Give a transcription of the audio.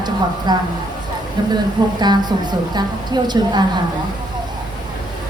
จังหวัดตรัง ดำเนินโครงการส่งเสริมการท่องเที่ยวเชิงอาหาร